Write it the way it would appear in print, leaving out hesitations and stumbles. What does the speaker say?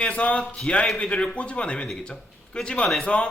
중에서 div들을 꼬집어내면 되겠죠. 끄집어내서.